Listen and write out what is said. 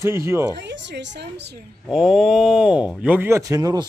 Stay here. Oh, yes, sir. Some, sir. 어, 여기가 generous.